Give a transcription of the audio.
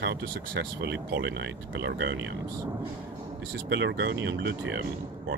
How to successfully pollinate pelargoniums. This is Pelargonium luteum, one